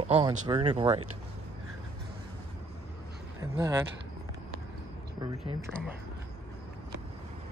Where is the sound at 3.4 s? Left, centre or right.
Centre.